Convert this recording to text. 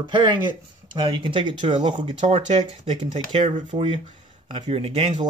Repairing it, you can take it to a local guitar tech. They can take care of it for you. If you're in the Gainesville